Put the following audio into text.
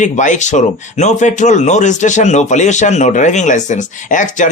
Bike showroom. No petrol, no registration, no pollution, no driving licence. এক।